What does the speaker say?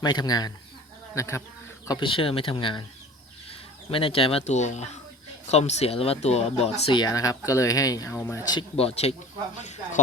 ไม่ทำงาน นะครับคอมเพรสเซอร์ไม่ทำงาน ไม่แน่ใจว่าตัว คอมเสียหรือว่าตัวบอร์ดเสียนะครับ ก็เลยให้เอามาเช็คบอร์ดเช็ค